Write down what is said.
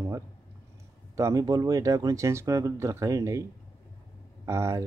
আমার। তো আমি বলবো এটা কোনো চেঞ্জ করার কোনো দরকারই নেই। আর।